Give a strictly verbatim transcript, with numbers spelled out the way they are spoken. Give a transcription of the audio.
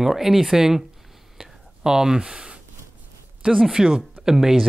Or anything. Um, doesn't feel amazing.